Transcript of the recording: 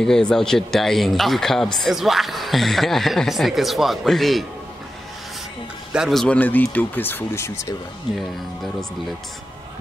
Nigga is out here dying. He comes. It's sick as fuck. But hey, that was one of the dopest photo shoots ever. Yeah, that was lit.